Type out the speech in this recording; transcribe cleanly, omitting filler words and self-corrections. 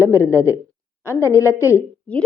இருந்தது. அந்த நிலத்தில் இரு